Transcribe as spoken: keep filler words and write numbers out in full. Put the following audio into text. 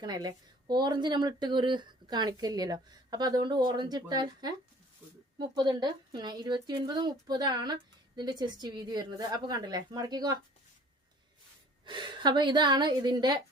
കാണിക്കണല്ലേ, orange നമ്മൾ ഇട്ട് ഒരു കാണിക്കില്ലല്ലോ. അപ്പൊ അതുകൊണ്ട് ഓറഞ്ച് ഇട്ടാൽ ഏഹ് മുപ്പതുണ്ട്, ഇരുപത്തിയൊൻപത് മുപ്പതാണ് ഇതിന്റെ ചെസ്റ്റ് വീതി വരുന്നത്. അപ്പൊ കണ്ടില്ലേ, മടക്കിക്കോ. അപ്പൊ ഇതാണ് ഇതിന്റെ.